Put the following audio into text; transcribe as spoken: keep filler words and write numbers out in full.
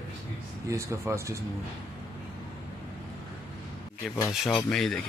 ये इसका fastest mode. के पास शॉप में ही देखिए।